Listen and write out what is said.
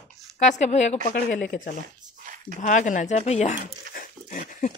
कस के भैया को पकड़ के लेके चलो, भाग ना जा भैया।